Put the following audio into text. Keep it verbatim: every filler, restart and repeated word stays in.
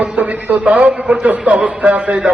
মধ্যবিত্ত তারাও বিপর্যস্ত অবস্থায় আছে।